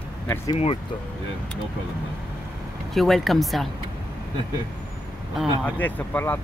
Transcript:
Merci molto. Yeah, no problem, man. You're welcome, sir. Oh. Adesso ho parlato.